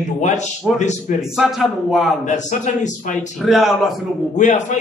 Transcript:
Watch this spirit Satan wa lwa. That Satan is fighting. Re a lwa felo go. We are fighting.